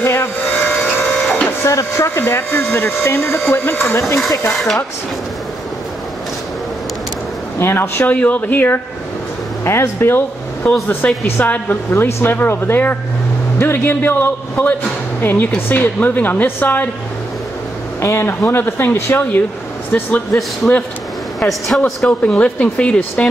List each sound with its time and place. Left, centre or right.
0.0 s a sound: left
0.7 s printer: centre
1.6 s speech: left
4.5 s speech: centre
7.5 s a woman's voice: left
18.0 s speech: left
19.9 s a woman's voice: centre
21.4 s speech: centre
22.2 s a woman's voice: centre